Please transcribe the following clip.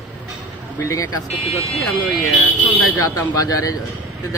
বিল্ডিংয়ে কাজ করতে করতে আমি ওই সন্ধ্যায় যেতাম বাজারে।